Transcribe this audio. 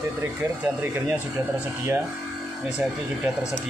Trigger dan triggernya sudah tersedia. Ini safety sudah tersedia.